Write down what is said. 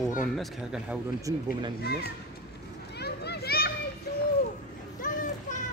الناس، كنحاولوا نتجنبوا من عند الناس.